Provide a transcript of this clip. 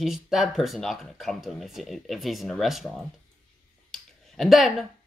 That person's not going to come to him if he's in a restaurant. And then